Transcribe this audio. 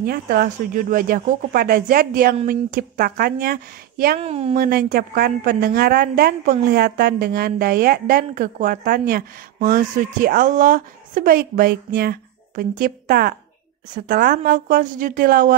Telah sujud wajahku kepada Zat yang menciptakannya, yang menancapkan pendengaran dan penglihatan dengan daya dan kekuatannya. Maha suci Allah sebaik-baiknya pencipta. Setelah melakukan sujud tilawah.